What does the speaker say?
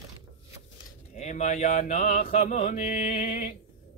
המה ינחמוני.